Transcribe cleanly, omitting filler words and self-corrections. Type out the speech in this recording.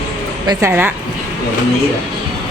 ไปใส่ละ เดี๋ยววันนี้แหละ.